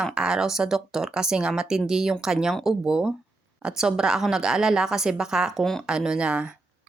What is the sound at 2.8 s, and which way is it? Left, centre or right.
A woman's voice, centre.